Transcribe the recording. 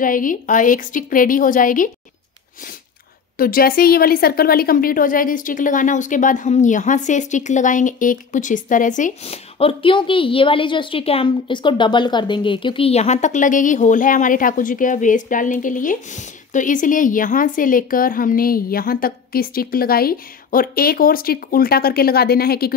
जाएगी, एक stick ready हो जाएगी। तो जैसे ये वाली सर्कल वाली कंप्लीट हो जाएगी स्टिक लगाना, उसके बाद हम यहाँ से स्टिक लगाएंगे एक कुछ इस तरह से। और क्योंकि ये वाली जो स्टिक है हम इसको डबल कर देंगे, क्योंकि यहाँ तक लगेगी, होल है हमारे ठाकुर जी के वेस्ट डालने के लिए, तो इसलिए यहाँ से लेकर हमने यहाँ तक की स्टिक लगाई और एक और स्टिक उल्टा करके लगा देना है, क्योंकि।